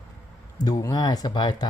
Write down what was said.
ดูง่ายสบายตา